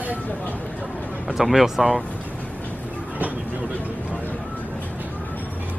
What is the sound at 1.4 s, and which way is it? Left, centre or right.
Speech, centre.